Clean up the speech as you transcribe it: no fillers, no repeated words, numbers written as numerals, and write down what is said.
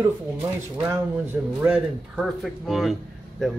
Beautiful, nice round ones in red and perfect, Mark. That